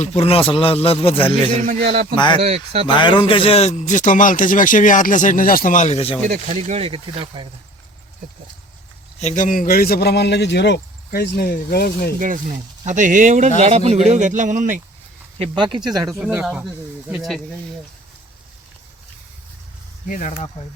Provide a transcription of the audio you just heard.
पूर्ण असं लथबथ झालेलं आहे. म्हणजे याला आपण थोडं एक 7-8 बाहेरून त्याचे दिसतो माल, त्याच्यापेक्षा बी आतल्या साईडनं जास्त माल आहे त्याच्यामध्ये. इथं खाली गळ आहे का ते दाखवा एकदा शेतकरी. एकदम गळीचं प्रमाण लगेच झिरो, काहीच नाही, गळच नाही. गळच नाही. आता हे एवढं झाड आपण व्हिडिओ घेतला म्हणून नाही, हे बाकीचे झाड सुद्धा दाखवा. याचे. हे झाड दाखवा.